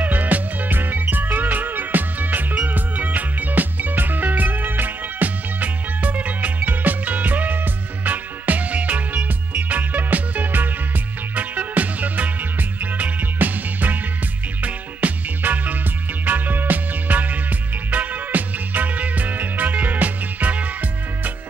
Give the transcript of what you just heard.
(no speech)